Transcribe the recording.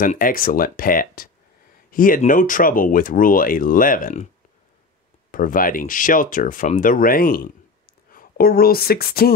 An excellent pet. He had no trouble with Rule 11, providing shelter from the rain, or Rule 16.